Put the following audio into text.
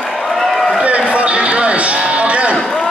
For being fucking great. Okay.